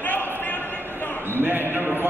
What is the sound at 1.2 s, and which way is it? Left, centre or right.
Basketball bounce, right.